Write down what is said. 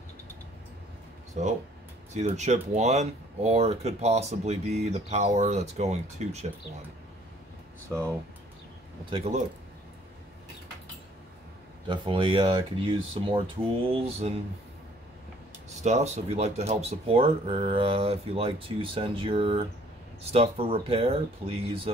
So it's either chip 1 or it could possibly be the power that's going to chip 1. So we'll take a look. Definitely could use some more tools and stuff. So if you'd like to help support, or if you'd like to send your stuff for repair, please.